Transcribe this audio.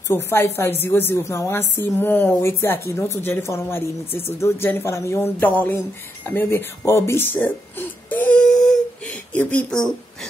To 5500 if una wan si mɔ wetin a kin du to Jennifer nɔmɔ de imitate. So do Jennifer na mi yon darling. I mean, but Bishop, you people,